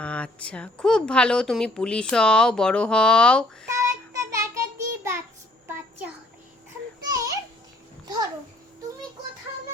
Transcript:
আচ্ছা, খুব ভালো, তুমি পুলিশ হও, বড় হও। তাও একটা টাকা দিয়ে বাচ্চা হবে। এখানটায় ধরো তুমি কোথাও না।